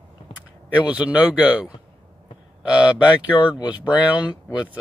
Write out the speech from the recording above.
It was a no-go. Backyard was brown with